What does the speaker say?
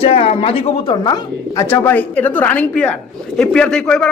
আচ্ছা, মাদি কবুতর না? আচ্ছা ভাই, এটা তো রানিং পেয়ার। এই পেয়ার থেকে কয়বার?